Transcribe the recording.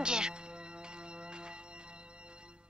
Nger.